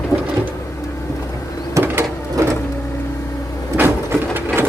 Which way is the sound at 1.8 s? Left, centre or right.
Right.